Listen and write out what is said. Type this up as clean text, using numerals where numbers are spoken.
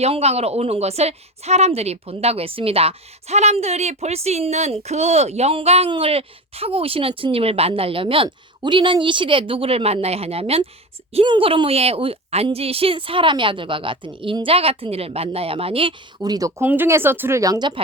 영광으로 오는 것을 사람들이 본다고 했습니다. 사람들이 볼 수 있는 그 영광을 타고 오시는 주님을 만나려면 우리는 이 시대에 누구를 만나야 하냐면 흰 구름 위에 앉으신 사람의 아들과 같은 인자 같은 이를 만나야만이 우리도 공중에서 주를 영접할